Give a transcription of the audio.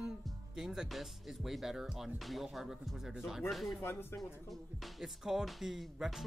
Games like this is way better on real hardware controllers that are designed. So where can we find this thing? What's it called? It's called the Retro.